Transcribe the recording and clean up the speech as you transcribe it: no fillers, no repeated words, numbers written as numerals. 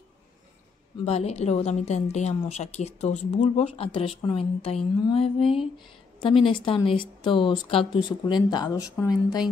Vale, luego también tendríamos aquí estos bulbos a 3,99. También están estos cactus suculenta a 2,99.